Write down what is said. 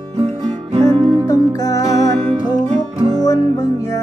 ฉันต้องการทบทวนบางอย่า